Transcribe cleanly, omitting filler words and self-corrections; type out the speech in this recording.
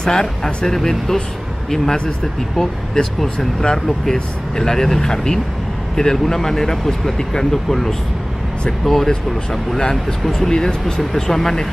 A hacer eventos y más de este tipo, desconcentrar lo que es el área del jardín, que de alguna manera, pues platicando con los sectores, con los ambulantes, con sus líderes, pues empezó a manejar.